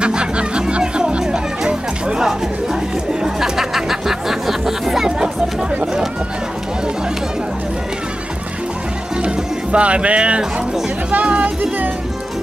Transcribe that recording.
Bye, man. Bye.